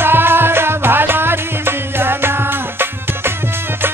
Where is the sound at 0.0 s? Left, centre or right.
Right.